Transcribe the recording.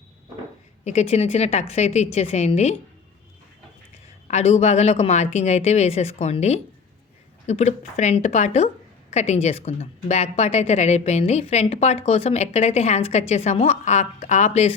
ఇక చిన్న చిన్న టక్స్ అయితే ఇచ్చేసేయండి. అడుగు భాగంలో ఒక మార్కింగ్ అయితే వేసేసుకోండి. ఇప్పుడు front part cutting చేసుకుందాం. బ్యాక్ పార్ట్ అయితే రెడీ అయిపోయింది. ఫ్రంట్ పార్ట్ కోసం ఎక్కడైతే హ్యాండ్స్ కట్ చేసామో ఆ ప్లేస్.